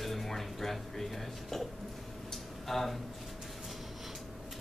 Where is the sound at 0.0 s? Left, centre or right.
Centre.